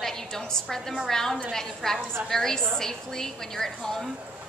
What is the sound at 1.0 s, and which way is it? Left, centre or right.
A woman's voice, centre.